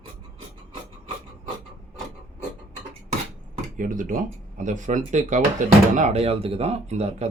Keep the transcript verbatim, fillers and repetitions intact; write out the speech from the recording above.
எடுத்துட்டோம். அந்த front cover தட்டுக்கான அடையாளத்துக்கு தான் இந்த அர்க்கா.